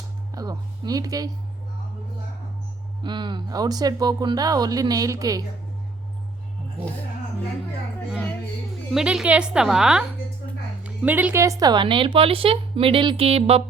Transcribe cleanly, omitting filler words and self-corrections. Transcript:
అగో నీట్గా out side పోకుండా ఓన్లీ నెయిల్కే. మిడిల్కి వేస్తావా? మిడిల్కి వేస్తావా నెయిల్ పాలిష్? మిడిల్కి.